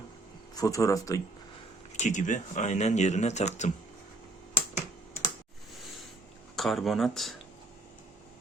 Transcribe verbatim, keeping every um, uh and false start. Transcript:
Fotoğraftaki gibi aynen yerine taktım. Karbonat.